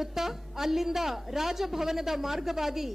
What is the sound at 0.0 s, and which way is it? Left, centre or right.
A woman's voice, centre.